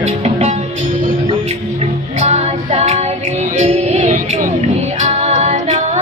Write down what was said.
माँ शारदे तुम्हें आना।